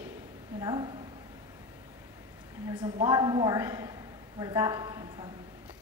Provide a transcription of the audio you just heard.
You know? And there's a lot more where that came from.